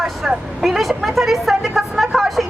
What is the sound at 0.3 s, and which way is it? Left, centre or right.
Speech, centre.